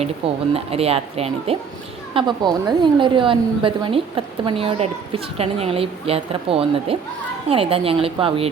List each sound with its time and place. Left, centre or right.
0.5 s a woman's voice: right